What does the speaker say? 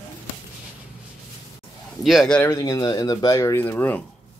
Yeah, I got everything in the bag already in the room.